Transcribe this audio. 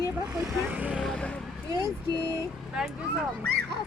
Bak bakayım. Ezgi. Ben göz aldım.